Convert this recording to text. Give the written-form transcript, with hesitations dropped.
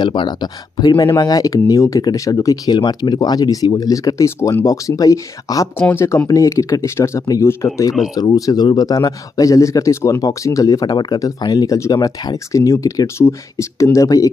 चल पा रहा था। फिर मैंने मंगाया एक new cricket studs जो कि खेल मार्च मेरे को आज रिसीव हो। जल्दी से करते हैं इसको अनबॉक्सिंग। भाई आप कौन से कंपनी के क्रिकेट स्टड्स अपने यूज करते हो एक बार ज़रूर से ज़रूर बताना। भाई जल्दी से करते हैं इसको अनबॉक्सिंग, जल्दी फटाफट करते हैं। फाइनल निकल चुका है हमारा थैरेक्स के न्यू क्रिकेट शू। इसके अंदर भाई एक